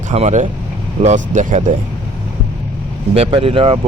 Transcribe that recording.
খামারে লস দেখা দেয়। ব্যাপারীরা।